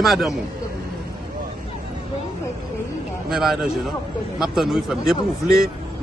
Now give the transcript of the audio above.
Madanm ou. Men pa gen danje non. M ap tann ou wi frè m. Depi w vle.